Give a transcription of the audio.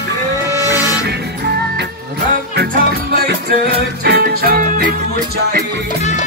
รักที่ทำให้เธอเจ็บช้ำในหัวใจ